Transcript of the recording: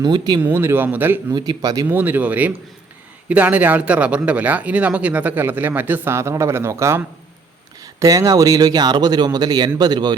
103 രൂപ മുതൽ 113 രൂപ വരെയും. ഇതാണ് രാവിലത്തെ റബ്ബറിന്റെ വില. ഇനി നമുക്ക് ഇന്നത്തെ കേരളത്തിലെ മറ്റ് സാധനങ്ങളുടെ വില നോക്കാം. തേങ്ങ ഒരു കിലോയ്ക്ക് 60 രൂപ മുതൽ 80 രൂപ.